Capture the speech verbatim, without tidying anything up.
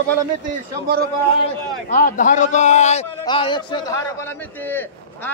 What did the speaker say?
रुपयाला मेथी, शंभर रुपये, हा दहा रुपये, हा एकशे दहा रुपयाला मेथी.